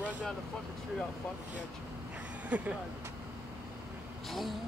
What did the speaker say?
Run down the fucking street, I'll fucking catch you.